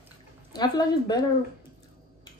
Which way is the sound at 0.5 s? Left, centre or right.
Centre.